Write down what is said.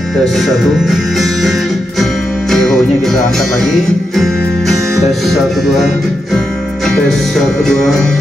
Tes 1. Echo-nya kita angkat lagi. Tes 1 2. Tes 1 2.